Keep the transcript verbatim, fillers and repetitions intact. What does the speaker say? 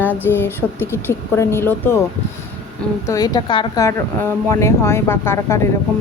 যে সত্যি কি ঠিক করে নিল তো। তো এটা কার কার মনে হয় বা কার কার এরকম।